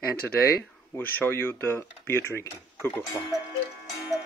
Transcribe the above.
And today we'll show you the beer drinking cuckoo clock.